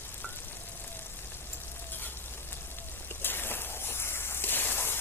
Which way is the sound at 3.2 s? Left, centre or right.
Left.